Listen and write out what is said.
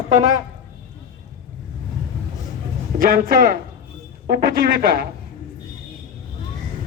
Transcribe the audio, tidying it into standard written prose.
असताना ज्यांचं उपजीविका.